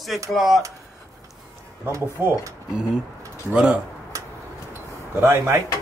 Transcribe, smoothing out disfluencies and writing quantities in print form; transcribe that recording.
Number 4. Run up. Good day, mate.